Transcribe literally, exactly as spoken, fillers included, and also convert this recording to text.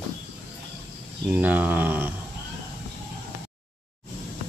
Nah.